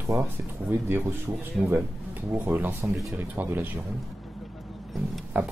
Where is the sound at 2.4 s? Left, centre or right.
Right.